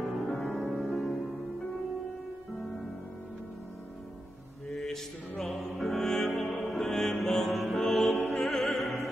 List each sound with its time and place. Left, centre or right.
0.0 s music: centre
4.6 s mantra: centre
5.4 s music: centre
8.3 s opera: centre